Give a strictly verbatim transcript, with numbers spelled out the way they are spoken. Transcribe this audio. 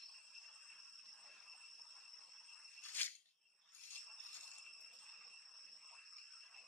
(no speech)